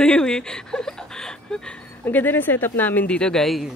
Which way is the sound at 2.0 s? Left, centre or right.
Left.